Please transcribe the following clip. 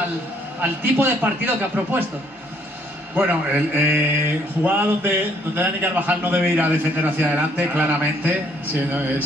Al tipo de partido que ha propuesto. Bueno, jugada donde Dani Carvajal no debe ir a defender hacia adelante, claramente.